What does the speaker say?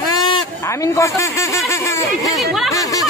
हामी कस्तो।